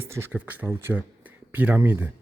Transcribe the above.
Jest troszkę w kształcie piramidy.